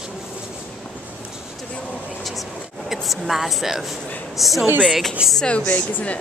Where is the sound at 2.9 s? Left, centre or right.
Centre.